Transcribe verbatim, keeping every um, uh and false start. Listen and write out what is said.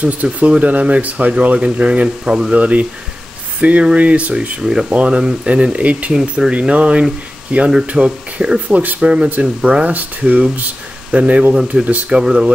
To fluid dynamics, hydraulic engineering, and probability theory, so you should read up on him. And in eighteen thirty-nine, he undertook careful experiments in brass tubes that enabled him to discover the